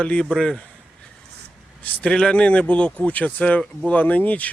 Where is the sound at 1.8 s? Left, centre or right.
Left.